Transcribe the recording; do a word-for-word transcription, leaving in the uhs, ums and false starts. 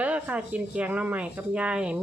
อค่ะกินแกงหน่อไม้กับยาย.